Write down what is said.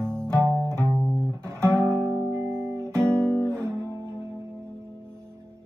(no speech)